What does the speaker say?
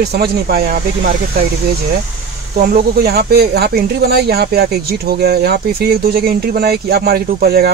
समझ नहीं पाए यहाँ पे कि मार्केट साइडवेज है, तो हम लोगों को यहाँ पे एंट्री बनाई, यहाँ पे आके एग्जिट हो गया। यहाँ पे फिर एक दो जगह एंट्री बनाई कि आप मार्केट ऊपर जाएगा।